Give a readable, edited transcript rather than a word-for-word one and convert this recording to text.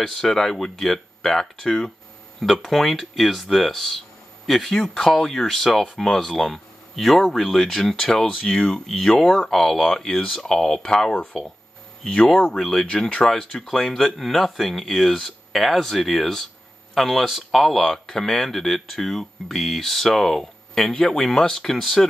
I said I would get back to? The point is this. If you call yourself Muslim, your religion tells you your Allah is all-powerful. Your religion tries to claim that nothing is as it is unless Allah commanded it to be so. And yet we must consider